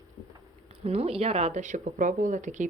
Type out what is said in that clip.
Ну, я рада, що попробувала такий.